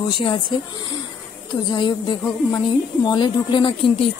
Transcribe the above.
বসে আছে। তো যাই হোক, দেখো মানে মলে ঢুকলে না কিনতে।